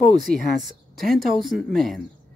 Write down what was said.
Suppose he has 10,000 men.